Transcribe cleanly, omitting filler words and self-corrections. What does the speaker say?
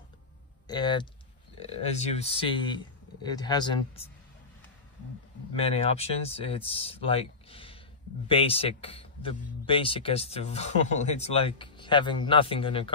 As you see, it hasn't many options. It's like basic, the basicest of all. It's like having nothing on your